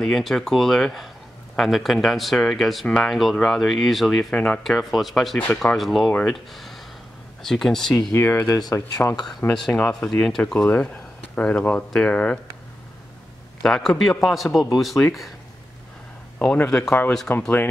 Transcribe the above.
The intercooler and the condenser gets mangled rather easily if you're not careful, especially if the car's lowered. As you can see here, there's like chunk missing off of the intercooler right about there. That could be a possible boost leak. I wonder if the car was complaining.